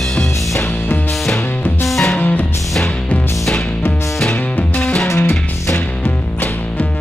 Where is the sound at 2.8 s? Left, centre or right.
Left.